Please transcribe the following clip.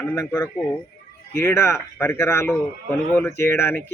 ఆనందం కొరకు క్రీడా పరికరాలు కొనుగోలు చేయడానికి.